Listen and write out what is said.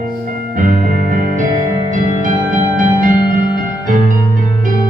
(no speech)